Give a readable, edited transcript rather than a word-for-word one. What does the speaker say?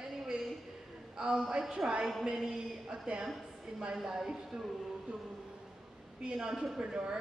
Anyway, I tried many attempts in my life to be an entrepreneur.